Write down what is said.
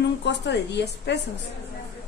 Un costo de 10 pesos.